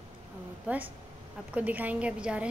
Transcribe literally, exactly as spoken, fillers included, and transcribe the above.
और बस आपको दिखाएंगे, अभी जा रहे हैं।